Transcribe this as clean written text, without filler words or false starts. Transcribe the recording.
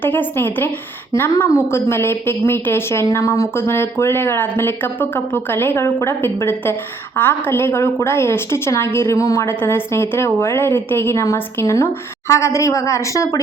ಜೊತೆಗೆ ಸ್ನೇಹಿತರೆ, ನಮ್ಮ ಮುಖದ ಮೇಲೆ ಪಿಗ್ಮೆಂಟೇಷನ್, ನಮ್ಮ ಮುಖದ ಮೇಲೆ ಗುಳ್ಳೆಗಳಾದಮೇಲೆ ಕಪ್ಪು ಕಪ್ಪು ಕಲೆಗಳು ಕೂಡ ಬಿದ್ದುಬಿಡುತ್ತೆ. ಆ ಕಲೆಗಳು ಕೂಡ ಎಷ್ಟು ಚೆನ್ನಾಗಿ ರಿಮೂವ್ ಮಾಡುತ್ತೆ ಅಂದರೆ ಸ್ನೇಹಿತರೆ, ಒಳ್ಳೆ ರೀತಿಯಾಗಿ ನಮ್ಮ ಸ್ಕಿನ್ನನ್ನು. ಹಾಗಾದರೆ ಇವಾಗ ಅರಿಶಿಣದ ಪುಡಿ.